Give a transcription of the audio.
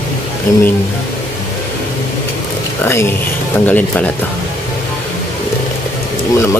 I mean, ay, tanggalin pala to. Hindi mo na.